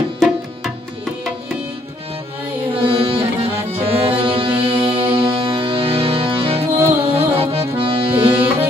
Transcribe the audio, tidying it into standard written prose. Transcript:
चेली अयोध्या छोड़ के, हो।